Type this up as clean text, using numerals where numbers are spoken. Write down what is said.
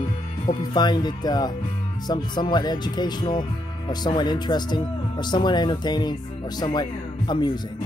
Hope you find it somewhat educational, or somewhat interesting, or somewhat entertaining, or somewhat amusing.